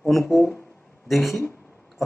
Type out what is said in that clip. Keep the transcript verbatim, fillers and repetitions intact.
उनको देखी।